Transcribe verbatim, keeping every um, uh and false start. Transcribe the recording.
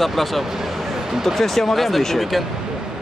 Zapraszam. No to kwestia, umawiamy się. Następny weekend.